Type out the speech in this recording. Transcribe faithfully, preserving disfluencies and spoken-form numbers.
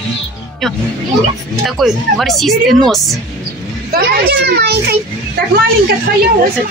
Такой ворсистый нос. Я маленькой. Так маленькая твоя.